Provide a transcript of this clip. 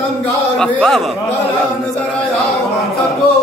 वाह वाह वाह। नजर आया। सबको।